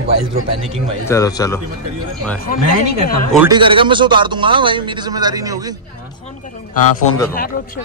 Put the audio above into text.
Wise bro panicking भाई। चलो चलो। मैं नहीं करता। उल्टी करेगा मैं उसे उतार दूंगा भाई, मेरी जिम्मेदारी नहीं होगी। हाँ फोन कर दूंगा।